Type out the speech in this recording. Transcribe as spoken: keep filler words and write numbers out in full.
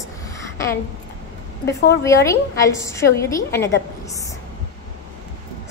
And before wearing, I'll show you the another piece.